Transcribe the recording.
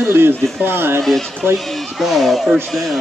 Penalty is declined. It's Clayton's ball, first down.